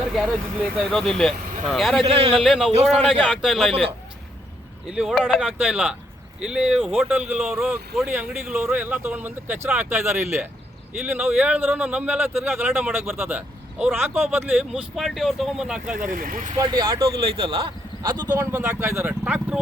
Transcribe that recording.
Garage ಇರೋದು ಇಲ್ಲಿ. ಗ್ಯಾರೇಜ್ನಲ್ಲಿ ನಾವು ಓಡಾಡಕ್ಕೆ ಆಗ್ತಾ ಇಲ್ಲ. ಇಲ್ಲಿ ಓಡಾಡಕ್ಕೆ ಆಗ್ತಾ ಇಲ್ಲ. ಇಲ್ಲಿ ಹೋಟೆಲ್ಗಳವರು, ಕೋಡಿ ಅಂಗಡಿಗಳವರು ಎಲ್ಲ ತಗೊಂಡ್ ಬಂದು ಕಚರ ಹಾಕ್ತಾ ಇದ್ದಾರೆ ಇಲ್ಲಿ. ಇಲ್ಲಿ ನಾವು ಹೇಳಿದ್ರು ನಮ್ಮ ಮೇಲೆ ತಿರ್ಗಾ ಗಲಾಟೆ ಮಾಡಕ್ ಬರ್ತದೆ. ಅವ್ರು ಹಾಕೋ ಬದ್ಲಿ ಮುನ್ಸಿಪಾಲ್ಟಿ ಅವ್ರು ತಗೊಂಡ್ಬಂದು ಹಾಕ್ತಾ ಇದ್ದಾರೆ. ಇಲ್ಲಿ ಮುನ್ಸಿಪಾಲ್ಟಿ ಆಟೋಗಳು ಐತಲ್ಲ, ಅದು ತಗೊಂಡ್ ಬಂದು ಹಾಕ್ತಾ ಇದ್ದಾರೆ. ಟ್ರಾಕ್ಟರ್.